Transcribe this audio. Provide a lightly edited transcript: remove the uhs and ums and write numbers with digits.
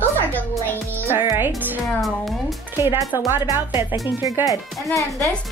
Those are Delaney. All right. No. Okay, that's a lot of outfits. I think you're good. And then this